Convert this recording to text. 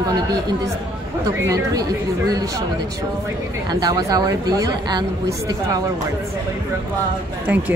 Going to be in this documentary if you really show the truth. And that was our deal, and we stick to our words. Thank you.